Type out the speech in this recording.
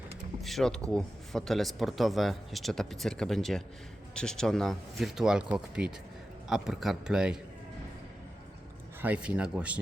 W środku fotele sportowe, jeszcze tapicerka będzie czyszczona, Virtual Cockpit, Apple CarPlay, Hi-Fi nagłośnienie.